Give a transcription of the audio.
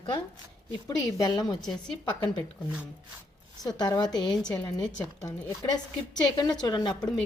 ఇప్పుడు ఈ బెల్లం వచ్చేసి పక్కన పెట్టుకుందాము. సో తర్వాత ఏం చేయాలనేది చెప్తాను. ఎక్కడ స్కిప్ చేయకుండా చూడండి, అప్పుడు మీకు.